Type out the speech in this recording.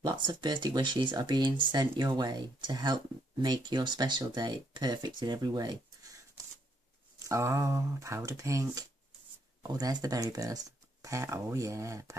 Lots of birthday wishes are being sent your way to help make your special day perfect in every way. Oh, powder pink. Oh, there's the Berry Burst. Oh, yeah.